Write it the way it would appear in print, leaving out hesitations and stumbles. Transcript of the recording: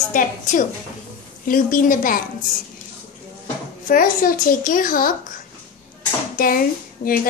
Step 2, looping the bands. First, you'll take your hook, then you're